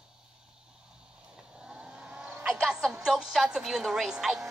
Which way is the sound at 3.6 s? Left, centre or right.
Centre.